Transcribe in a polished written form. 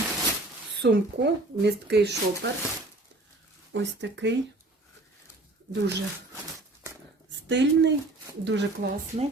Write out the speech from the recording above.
Сумку, місткий шопер. Ось такий. Дуже стильний, дуже класний.